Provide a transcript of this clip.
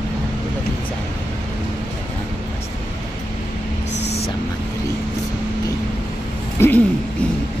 Tulad din sa ano, bus dito sa Madrid. Okay.